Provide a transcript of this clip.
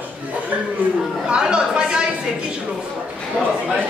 Hallod, vagy a izé, kis gróf.